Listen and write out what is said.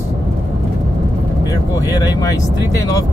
Percorrer aí mais 39